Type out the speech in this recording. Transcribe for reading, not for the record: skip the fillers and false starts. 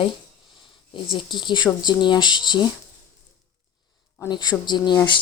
এই যে কি কি সবজি নিয়ে আসছি, অনেক সবজি নিয়ে আসছি।